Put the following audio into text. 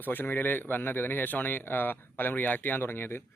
Social മീഡിയയിൽ വന്നത്. അതിന് ശേഷമാണ് പലരും റിയാക്ട് ചെയ്യാൻ തുടങ്ങിയത്.